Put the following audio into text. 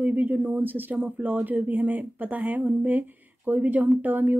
कोई भी जो known system of law जो भी हमें पता है उनमें कोई भी जो हम टर्म।